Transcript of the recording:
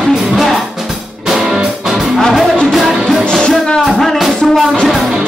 Be back. I heard you got good sugar, honey, so why don't you?